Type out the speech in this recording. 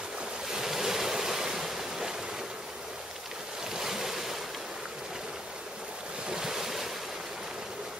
(no speech)